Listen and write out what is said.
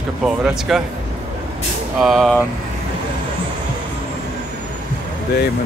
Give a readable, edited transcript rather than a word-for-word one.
Povraćka. Gde ima